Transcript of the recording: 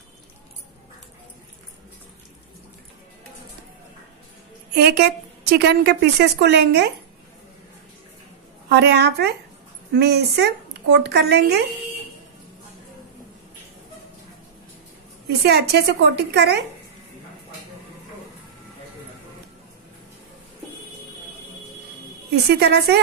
एक एक चिकन के पीसेस को लेंगे और यहाँ पे मैं इसे कोट कर लेंगे। इसे अच्छे से कोटिंग करें। इसी तरह से।